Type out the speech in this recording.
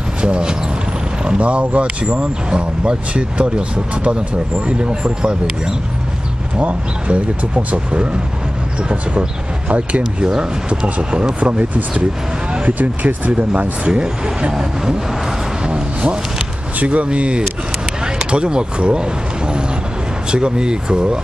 자, now가 지금 March 30th, 2012, 11:45 a.m. 자, 여기 두퐁 서클, 두퐁 서클. I came here, 두퐁 서클, from 18th Street, between K Street and 9th Street. 지금 이 doesn't work. 지금 이 그